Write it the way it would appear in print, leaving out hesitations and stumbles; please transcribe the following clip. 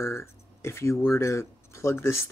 If you were to plug this